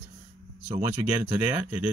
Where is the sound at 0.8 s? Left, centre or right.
Centre.